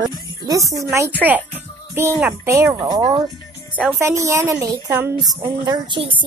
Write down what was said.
This is my trick, being a barrel. So if any enemy comes and they're chasing